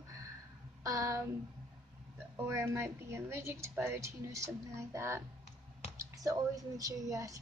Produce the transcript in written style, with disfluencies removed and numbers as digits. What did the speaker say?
Or it might be allergic to biotin or something like that. So always make sure you ask.